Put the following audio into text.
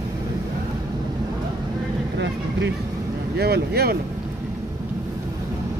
Gracias, Chris. Llévalo, llévalo.